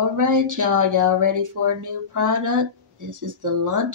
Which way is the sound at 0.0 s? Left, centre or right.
Right.